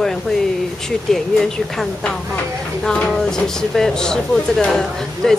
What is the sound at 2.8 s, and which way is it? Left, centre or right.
Speech, centre.